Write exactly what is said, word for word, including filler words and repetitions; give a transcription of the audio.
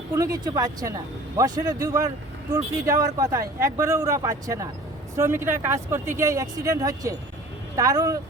কোনো কিছু পাচ্ছে না। বছরে দুবার টোল ফ্রি দেওয়ার কথা, একবারও ওরা পাচ্ছে না। শ্রমিকরা কাজ করতে গিয়ে অ্যাক্সিডেন্ট হচ্ছে, তারও।